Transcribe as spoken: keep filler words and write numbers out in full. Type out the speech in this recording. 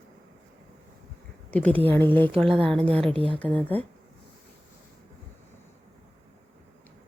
ഇത് ബിരിയാണിയിലേക്കുള്ളതാണ് ഞാൻ റെഡിയാക്കുന്നത്.